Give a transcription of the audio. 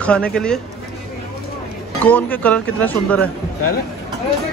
खाने के लिए। कौन के कलर कितने सुंदर है।